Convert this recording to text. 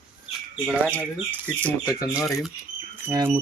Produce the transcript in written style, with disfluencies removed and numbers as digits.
ഇവിടെ വരുന്നത് കിട്ടുമുത്തച്ഛൻ എന്ന് പറയും.